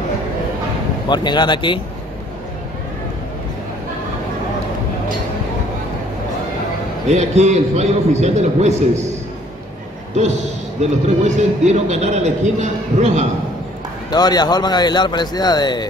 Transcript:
¿Por quién gana aquí? He aquí el fallo oficial de los jueces. Dos de los tres jueces dieron ganar a la esquina roja. Victoria, Holman Aguilar, felicidades.